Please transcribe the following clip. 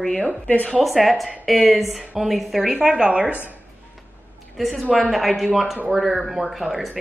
You. This whole set is only $35. This is one that I do want to order more colors.